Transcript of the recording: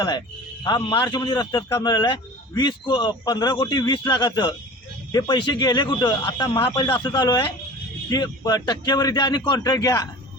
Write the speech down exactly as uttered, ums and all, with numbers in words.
आहे. हा मार्चमध्ये रस्त्यात काम झालेला आहे. वीस को पंधरा कोटी वीस लाखाचं हे पैसे गेले कुठं? आता महापालिका असं चालू आहे की प- टक्केवारी द्या आणि कॉन्ट्रॅक्ट घ्या.